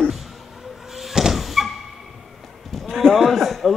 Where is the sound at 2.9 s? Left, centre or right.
Centre.